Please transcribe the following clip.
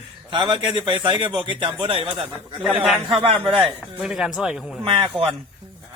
ถามว่าแกสิไปไสแกบอกแกจำบ่ได้ว่าซั่น จำทางเข้าบ้านไม่ได้ เมื่อในการซอยกับหู มาก่อน